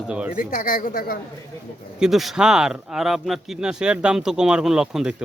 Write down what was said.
বুঝতে পারছি। কিন্তু সার আর আপনার কীটনাশকের দাম তো কমার কোনো লক্ষণ দেখতে।